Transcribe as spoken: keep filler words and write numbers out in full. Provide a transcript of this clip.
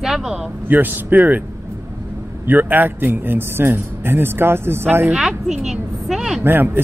Devil. Your spirit, you're acting in sin. And it's God's desire. I'm acting in sin. Ma'am, it's